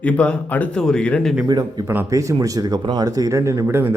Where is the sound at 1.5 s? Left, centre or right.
Centre.